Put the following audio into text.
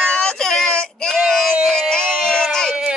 Trip. Hey.